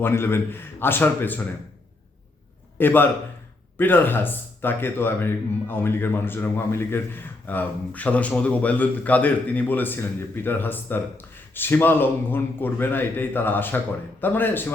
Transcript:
111 আসার পেছনে। এবার পিটার হাস, তাকে তো আওয়ামী লীগের মানুষজন এবং আওয়ামী লীগের সাধারণ সম্পাদক ওবায়দুল কাদের তিনি বলেছিলেন যে পিটার হাস তার সীমা লঙ্ঘন করবে না, এটাই তারা আশা করে। তার মানে সীমা